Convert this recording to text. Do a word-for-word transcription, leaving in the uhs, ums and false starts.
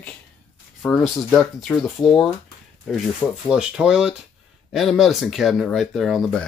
Furnace is ducted through the floor. There's your foot flush toilet and a medicine cabinet right there on the back.